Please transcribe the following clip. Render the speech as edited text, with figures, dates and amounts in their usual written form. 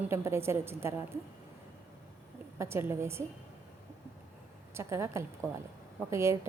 Temperature వచ్చిన తర్వాత పచ్చడిలో వేసి చక్కగా కలుపుకోవాలి. ఒక ఎయిర్.